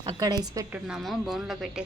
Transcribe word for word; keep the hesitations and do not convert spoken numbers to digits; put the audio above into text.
అక్కడ వేసి పెట్టున్నాము, బోన్లో పెట్టేసి.